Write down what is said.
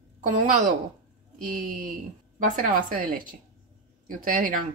Como un adobo. Y va a ser a base de leche. Y ustedes dirán,